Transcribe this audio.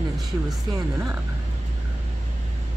She was standing up.